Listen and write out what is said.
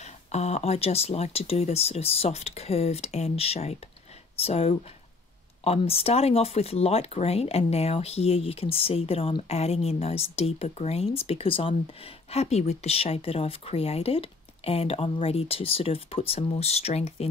I just like to do this sort of soft curved end shape. So I'm starting off with light green, and now here you can see that I'm adding in those deeper greens because I'm happy with the shape that I've created and I'm ready to sort of put some more strength in.